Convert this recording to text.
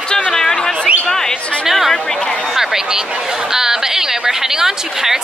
And I already had to say goodbye. It's just I know. Really heartbreaking. Heartbreaking. But anyway, we're heading on to Pirates